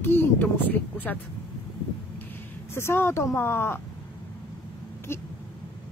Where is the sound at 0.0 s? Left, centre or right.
Left.